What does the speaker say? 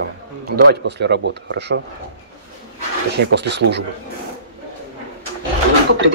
Давайте после работы, хорошо? Точнее, после службы.